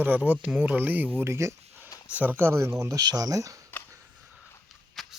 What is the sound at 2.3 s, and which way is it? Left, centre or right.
Speech, right.